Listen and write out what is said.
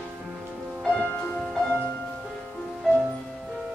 (no speech)